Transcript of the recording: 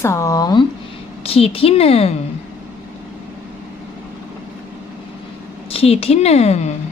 2ขีดที่1ขีดที่1